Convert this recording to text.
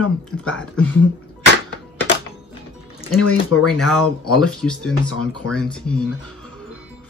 It's bad. Anyways, but right now, all of Houston's on quarantine.